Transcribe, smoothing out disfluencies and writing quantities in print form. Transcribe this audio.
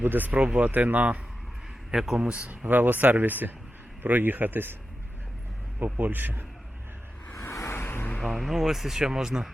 Буде спробувати на якомусь велосервісі проїхатись по Польщі. Да, ну ось ще можна.